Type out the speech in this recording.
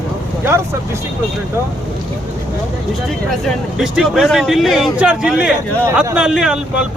ಯಾರು sir district president? District president. District president ಇಲ್ಲಿ, incharge ಇಲ್ಲಿ, ಅದನ್ನ ಅಲ್ಲಿ.